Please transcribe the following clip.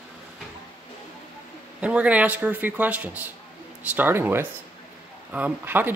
And we're going to ask her a few questions, starting with, how did